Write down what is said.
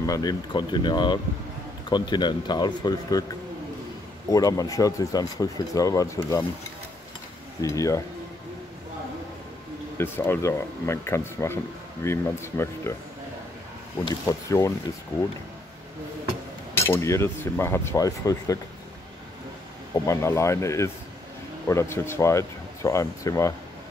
Man nimmt Kontinentalfrühstück oder man stellt sich sein Frühstück selber zusammen, wie hier. Ist also, man kann es machen, wie man es möchte. Und die Portion ist gut. Und jedes Zimmer hat zwei Frühstück, ob man alleine ist oder zu zweit zu einem Zimmer.